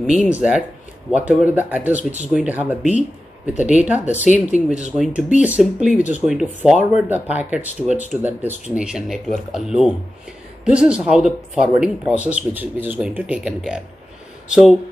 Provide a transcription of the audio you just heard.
Means that whatever the address which is going to have a B with the data, the same thing which is going to be simply which is going to forward the packets towards to the destination network alone. This is how the forwarding process which is going to take care. So